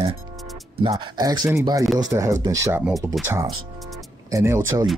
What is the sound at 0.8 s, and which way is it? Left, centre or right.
Speech, centre.